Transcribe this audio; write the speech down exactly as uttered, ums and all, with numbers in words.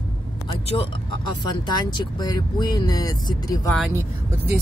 А чё, а фонтанчик πέρι πού είναι, Συντριβάνι? Вот здесь.